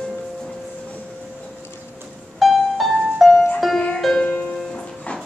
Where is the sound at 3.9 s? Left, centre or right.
Centre.